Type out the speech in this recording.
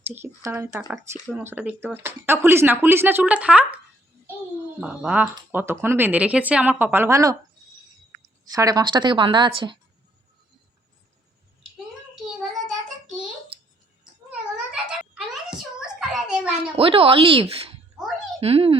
দেখি, তাহলে আমি তাকাচ্ছি, ওই মশাটা দেখতে পাচ্ছি। তা খুলিস না, খুলিস না, চুলটা থাক। বাবা, কতক্ষণ বেঁধে রেখেছে, আমার কপাল ভালো। 5:30 থেকে বাঁধা আছে। ওইটা অলিভ। হুম।